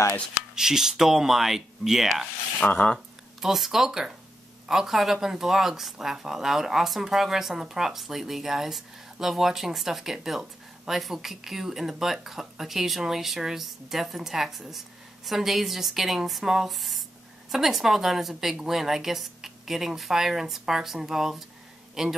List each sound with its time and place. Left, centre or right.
0.6 s speech: centre
2.6 s speech: left
3.3 s speech: centre